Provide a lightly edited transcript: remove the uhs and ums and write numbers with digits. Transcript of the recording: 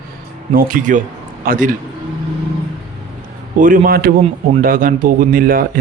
നോക്കിക്കോ, അതിൽ ഒരു മാറ്റവും ഉണ്ടാകാൻ പോകുന്നില്ല.